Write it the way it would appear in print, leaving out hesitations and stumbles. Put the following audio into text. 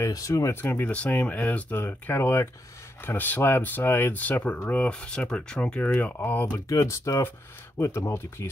I assume it's going to be the same as the Cadillac, kind of slab sides, separate roof, separate trunk area, all the good stuff with the multipiece